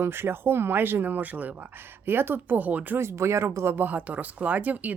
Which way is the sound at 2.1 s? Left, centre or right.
Right.